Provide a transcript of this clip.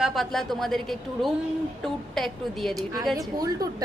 পাতলা তোমাদেরকে একটু রুম ট্যুরটা একটু দিয়ে দিই, ঠিক আছে? ফুল ট্যুরটা।